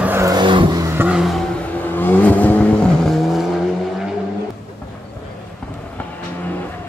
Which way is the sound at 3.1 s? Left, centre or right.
Centre.